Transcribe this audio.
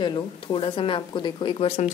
चलो थोड़ा सा मैं आपको देखो एक बार समझा।